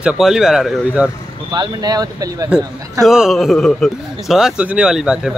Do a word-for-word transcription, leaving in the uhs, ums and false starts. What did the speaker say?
अच्छा, पहली बार आ रहे हो इधर? भोपाल में नया हो तो पहली बार आऊंगा। हाँ, सोचने वाली बात है।